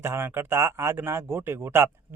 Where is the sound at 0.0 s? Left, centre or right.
Right.